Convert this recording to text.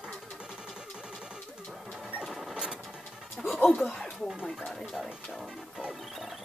Oh god, oh my god, I thought I fell. I'm like, oh my god.